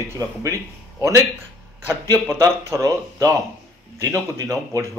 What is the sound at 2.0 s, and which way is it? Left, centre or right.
Speech, right.